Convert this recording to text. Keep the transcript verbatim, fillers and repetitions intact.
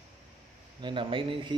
Nên là mấy khi.